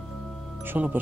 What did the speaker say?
Shuni bir.